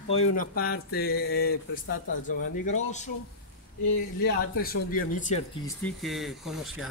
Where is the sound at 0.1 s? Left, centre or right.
Left.